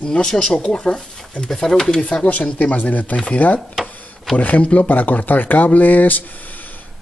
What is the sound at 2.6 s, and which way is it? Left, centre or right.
Speech, left.